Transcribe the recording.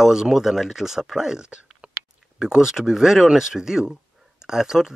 I was more than a little surprised, because to be very honest with you, I thought